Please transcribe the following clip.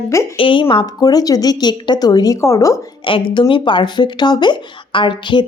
এই মাপ করে যদি কেকটা তৈরি করো একদমই পারফেক্ট হবে আর খেতে।